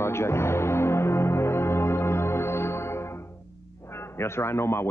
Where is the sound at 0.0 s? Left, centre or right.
Left.